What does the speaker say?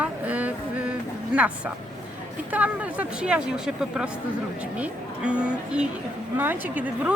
W NASA. I tam zaprzyjaźnił się po prostu z ludźmi. I w momencie, kiedy wrócił,